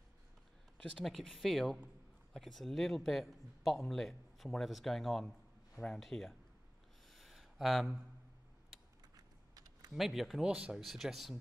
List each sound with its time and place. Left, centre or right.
0.9 s speech: centre
7.1 s a sound: centre
9.1 s computer keyboard: right
9.9 s speech: centre
10.5 s speech: centre
10.8 s speech: centre